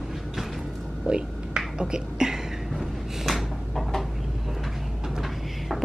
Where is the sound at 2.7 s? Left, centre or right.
Centre.